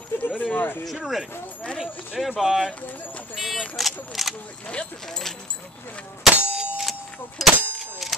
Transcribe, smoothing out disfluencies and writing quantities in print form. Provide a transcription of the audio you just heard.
Ready. Shooter ready. Ready. Stand by. Today, like I totally blew it yesterday. You know. Okay.